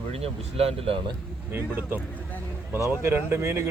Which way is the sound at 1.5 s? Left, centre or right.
Right.